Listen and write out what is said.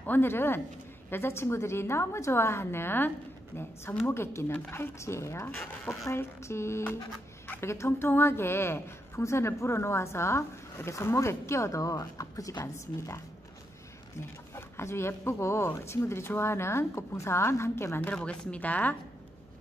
오늘은 여자친구들이 너무 좋아하는 손목에 끼는 팔찌예요. 꽃팔찌. 이렇게 통통하게 풍선을 불어 놓아서 이렇게 손목에 끼워도 아프지가 않습니다. 아주 예쁘고 친구들이 좋아하는 꽃풍선 함께 만들어 보겠습니다.